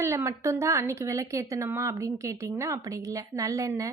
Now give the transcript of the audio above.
இல்லை மட்டும்தான் அன்றைக்கி விளக்கேற்றணுமா அப்படின்னு கேட்டிங்கன்னா அப்படி இல்லை. நல்லெண்ணெய்,